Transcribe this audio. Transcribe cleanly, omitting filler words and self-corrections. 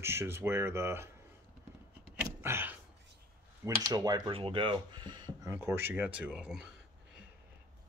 Which is where the windshield wipers will go. And of course, you got two of them.